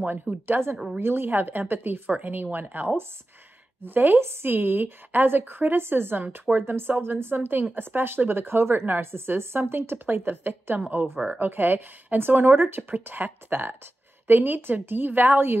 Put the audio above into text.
Who doesn't really have empathy for anyone else, they see as a criticism toward themselves and something, especially with a covert narcissist, something to play the victim over, okay? And so in order to protect that, they need to devalue.